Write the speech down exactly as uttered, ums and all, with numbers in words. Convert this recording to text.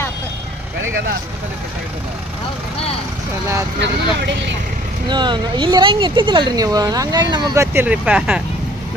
ಚಲೋ ಆತ್ ಬಿಡ್ರಿಪ್ಪ. ಇಲ್ಲಿ ಇರಂಗೆ ಇರ್ತಿದ್ದಿಲ್ಲಲ್ರಿ ನೀವು, ಹಂಗಾಗಿ ನಮಗೆ ಗೊತ್ತಿಲ್ರಿಪ್ಪ.